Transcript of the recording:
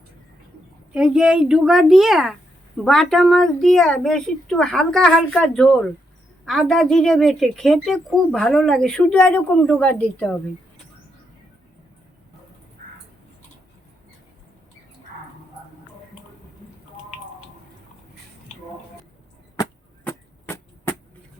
এই যে এই ডোগা দিয়ে বাটা মাছ দিয়ে বেশ একটু হালকা হালকা ঝোল, আদা জিরে বেটে খেতে খুব ভালো লাগে। শুধু এরকম ডোগা দিতে হবে।